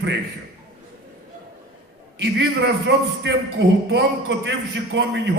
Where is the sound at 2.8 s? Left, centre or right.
Right.